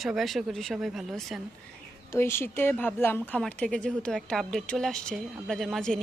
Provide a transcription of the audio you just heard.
সবাই আশা করি সবাই ভালো আছেন। তো এই শীতে ভাবলাম খামার থেকে যেহেতু একটা আপডেট চলে আসছে আপনাদের মাঝে।